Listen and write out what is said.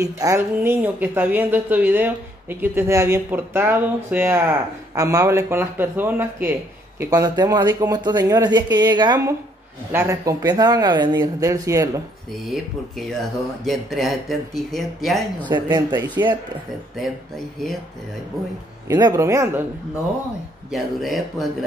Algún niño que está viendo este video, es que usted sea bien portado, sea amable con las personas, que cuando estemos así como estos señores, si es que llegamos, las recompensas van a venir del cielo. Sí, porque yo ya entré a 77 años. 77. 77, ahí voy. ¿Y no es bromeando? No, ya duré, pues.